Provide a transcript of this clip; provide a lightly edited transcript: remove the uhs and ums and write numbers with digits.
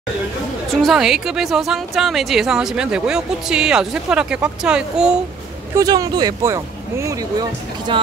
중상 A급에서 상자 매지 예상하시면 되고요. 꽃이 아주 새파랗게 꽉 차있고 표정도 예뻐요. 몽울이고요. 기장.